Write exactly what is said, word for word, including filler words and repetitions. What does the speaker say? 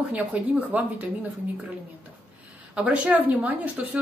Необходимых вам витаминов и микроэлементов. Обращаю внимание, что все